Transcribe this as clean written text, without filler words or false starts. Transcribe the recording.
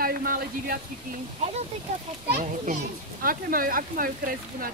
Majú malé diviačiky. Akú majú kresbu na